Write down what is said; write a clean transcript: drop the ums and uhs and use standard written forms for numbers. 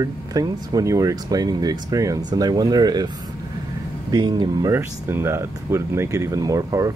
Things when you were explaining the experience, and I wonder if being immersed in that would make it even more powerful.